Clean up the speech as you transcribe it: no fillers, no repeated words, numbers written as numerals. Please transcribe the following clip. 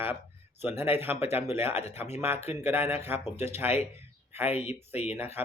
บ ส่วนท่านใดทำประจำอยู่แล้วอาจจะทำให้มากขึ้นก็ได้นะครับ ผมจะใช้ไพ่ยิปซีนะครับ